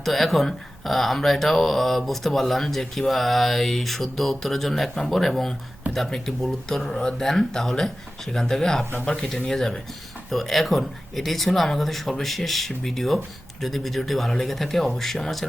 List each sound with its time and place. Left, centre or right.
0.0 s speech: centre